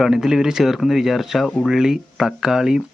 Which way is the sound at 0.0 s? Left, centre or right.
Centre.